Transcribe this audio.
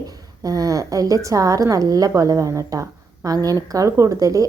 അതിന്റെ ചാറ് നല്ല പോലെ വേണം കേട്ടോ. മാങ്ങേനേക്കാൾ കൂടുതൽ.